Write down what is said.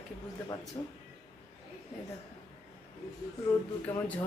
কি বুঝতে পারছো? এই দেখো রোদ্দুর কেমন ঝড়।